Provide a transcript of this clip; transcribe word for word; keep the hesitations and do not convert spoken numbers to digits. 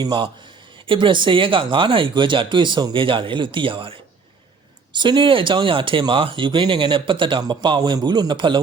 မှာဧပြီဆယ်ရက်ကကိုးနာရီခွဲကြာတွေ့ဆုံခဲ့ကြတယ်လို့သိရပါတယ်။ဆွေးနွေးတဲ့အကြောင်းအရာထဲမှာယူကရိန်းနိုင်ငံနဲ့ပတ်သက်တာမပါဝင်ဘူးလို့နှစ်ဖက်လုံး။